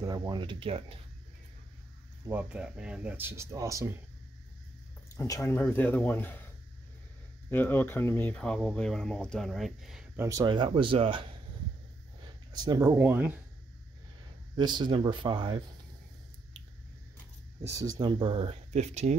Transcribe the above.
That I wanted to get. Love that, man. That's just awesome. I'm trying to remember the other one. It'll come to me probably when I'm all done, right? But I'm sorry, that was that's number 1. This is number 5. This is number 15.